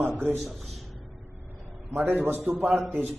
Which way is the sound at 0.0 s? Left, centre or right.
Right.